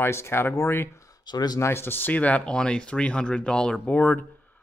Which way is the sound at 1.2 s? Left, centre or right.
Left.